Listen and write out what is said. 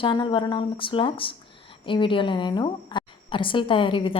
Channel Varun mix vlogs. ఈ వీడియోలో నేను అరిసెల తయారీ విధానం.